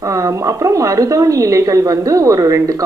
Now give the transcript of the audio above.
அப்புறம் மருதாணி இலைகள் வந்து ஒரு 2